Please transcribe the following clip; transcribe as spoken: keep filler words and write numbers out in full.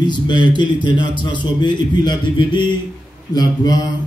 Mais que l'Éternel a transformé et puis il a devenu la gloire.